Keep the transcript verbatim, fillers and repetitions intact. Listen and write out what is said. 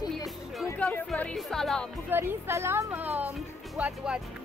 Google Florin Salam. Florin Salam, um, what, what?